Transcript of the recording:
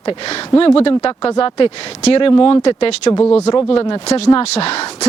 Ну і будемо так казати, ті ремонти, те, що було зроблене, це ж наша. Це